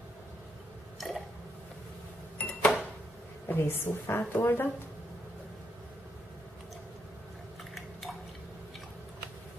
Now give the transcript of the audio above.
Rézszulfát oldat.